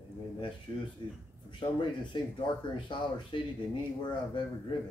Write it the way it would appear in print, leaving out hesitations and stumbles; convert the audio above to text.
Amen. That's true. For some reason, it seems darker in Siler City than anywhere I've ever driven.